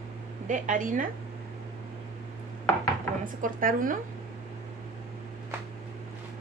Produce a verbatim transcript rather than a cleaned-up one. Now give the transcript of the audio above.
De harina. Vamos a cortar uno.